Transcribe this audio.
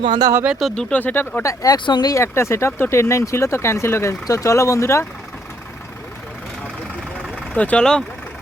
বাঁধা হবে। তো দুটো সেট, ওটা একসঙ্গেই একটা সেট। তো 10-9 ছিল, তো ক্যান্সেল হয়ে গেছে। তো চলো বন্ধুরা, তো চলো।